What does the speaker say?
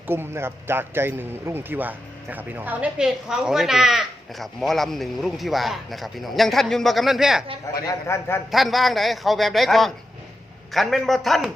กลุ่มนะครับจากใจหนึ่งรุ่งทิวานะครับพี่น้อง เขาในเพจของ เอาในเพจ หัวหน้า นะครับหมอลำหนึ่งรุ่งทิวานะครับพี่น้องยังท่านยุนบ่กำนันแพ้ ท่านท่านท่าน ท่านว่างไหนเขาแบบไหนก่อน ขันแม่นบ่ท่าน